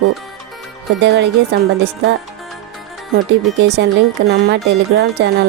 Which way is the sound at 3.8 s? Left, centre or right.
Right.